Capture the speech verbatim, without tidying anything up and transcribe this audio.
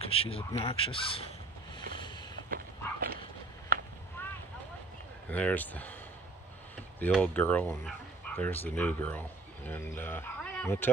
'Cause she's obnoxious. And there's the, the old girl, and there's the new girl. And uh, I'm gonna tell